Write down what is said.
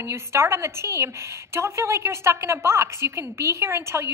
When you start on the team, don't feel like you're stuck in a box. You can be here until you